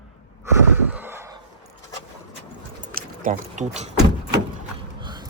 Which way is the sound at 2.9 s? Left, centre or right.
Right.